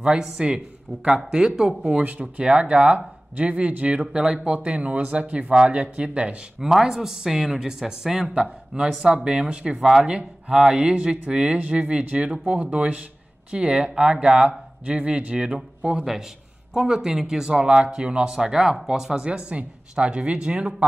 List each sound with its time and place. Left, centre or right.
0.4 s speech: centre
6.6 s speech: centre